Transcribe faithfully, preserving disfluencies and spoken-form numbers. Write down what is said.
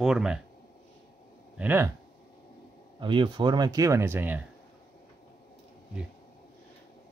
फोरमा होइन। अब यो फोरमा के भनेछ यहाँ?